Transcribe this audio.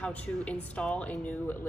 How to install a new